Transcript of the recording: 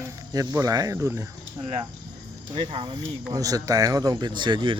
เฮ็ดบ่หลายรุ่นนี้ นั่นแหละก็เลยถามว่ามีอีกบ่ มันสไตล์เขาต้องเป็นเสื้อยืด